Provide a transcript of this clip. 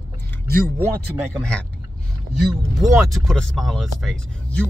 You want to make him happy. You want to put a smile on his face. You